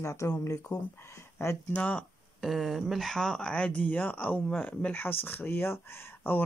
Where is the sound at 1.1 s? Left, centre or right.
Left.